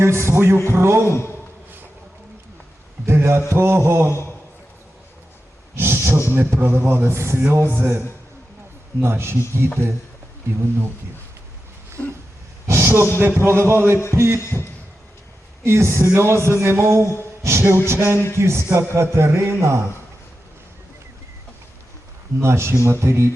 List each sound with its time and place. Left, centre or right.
0.0 s speech: right
3.1 s speech: right
4.1 s a man's voice: left
5.7 s a sound: right
6.3 s speech: right
7.5 s speech: right
12.0 s a sound: left
12.6 s a sound: right
13.4 s speech: right
15.6 s speech: right
22.4 s speech: right